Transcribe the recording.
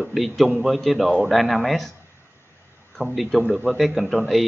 Đi chung với chế độ Dynamesh, không đi chung được với cái Ctrl I.